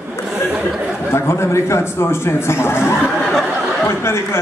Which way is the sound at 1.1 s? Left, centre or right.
Left.